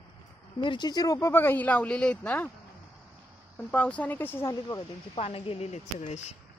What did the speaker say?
मिरचीची रोपं बघा ही लावलेली आहेत ना, पण पावसाने कशी झालीत बघा, त्यांची पानं गेलेली आहेत सगळ्याशी.